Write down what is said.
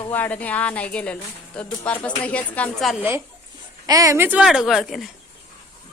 वाढणे आणाय गेलेलो तर दुपारपासून हेच काम चाललंय. ए, मीच वाड गोळा केलं.